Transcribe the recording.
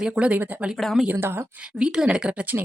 குல தெய்வத்த வழிபடாம இருந்தா, வீட்ல நடக்கிற பிரச்சனை.